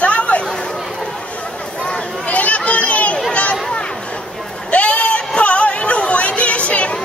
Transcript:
E la polenta! E poi nui dicimmu